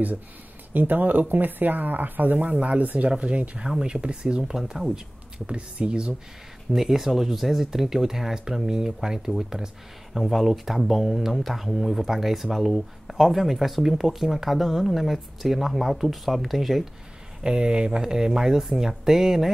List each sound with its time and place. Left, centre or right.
0.7 s speech: right
6.7 s speech: centre
17.4 s speech: centre